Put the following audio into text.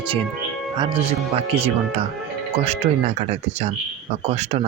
আর যদি বাকি জীবনটা কষ্টই না কাটাতে চান বা কষ্ট না।